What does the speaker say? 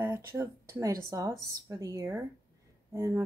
Batch of tomato sauce for the year, and my